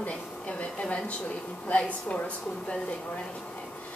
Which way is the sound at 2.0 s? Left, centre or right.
Left.